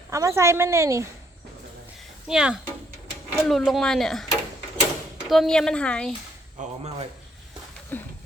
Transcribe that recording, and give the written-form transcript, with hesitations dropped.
เอามาใส่มันแน่นี่ เนี่ย มันหลุดลงมาเนี่ย ตัวเมียมันหาย เอาออกมาไว้